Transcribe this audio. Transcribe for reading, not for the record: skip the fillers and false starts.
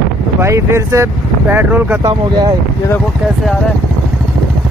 तो भाई फिर से पेट्रोल ख़त्म हो गया है, ये देखो कैसे आ रहा है।